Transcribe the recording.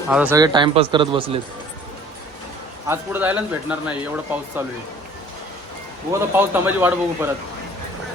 आता सगळे टाइमपास करत बसलेत. आज कुठं जायलाच भेटणार नाही, एवढा पाऊस चालू आहे. हो, आता पाऊस थांबायची वाट बघू परत.